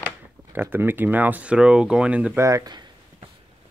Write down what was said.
Got the Mickey Mouse throw going in the back.